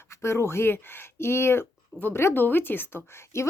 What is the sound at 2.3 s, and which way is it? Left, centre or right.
Speech, left.